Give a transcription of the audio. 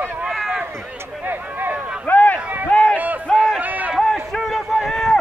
Lance, shooters right here!